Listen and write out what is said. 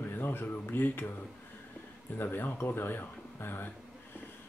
Mais non, j'avais oublié qu'il y en avait un encore derrière. Ouais.